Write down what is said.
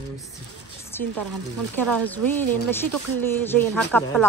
60 درهم، ولكن راه زوينين، ماشي دوك اللي جايين هكا plat.